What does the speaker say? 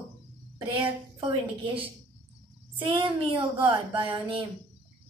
Prayer for vindication. Save me, O God, by your name.